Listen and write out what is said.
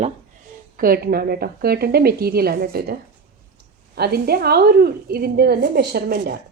കേർട്ടനാണ് കേട്ടോ. കേർട്ടന്റെ മെറ്റീരിയലാണ് കേട്ടോ ഇത്. അതിന്റെ ആ ഒരു ഇതിന്റെ തന്നെ മെഷർമെൻറ്റാണ്.